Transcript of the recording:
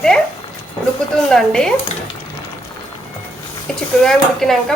అయితే ఉడుకుతుందండి. ఈ చిక్కుడుకాయ ఉడికినాక.